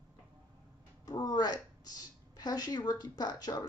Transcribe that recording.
Brett Pesce rookie patch auto.